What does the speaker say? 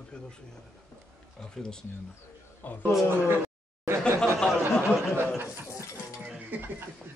Afiyet olsun yani. Afiyet olsun yani.